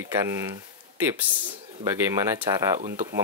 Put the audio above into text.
Berikan tips bagaimana cara untuk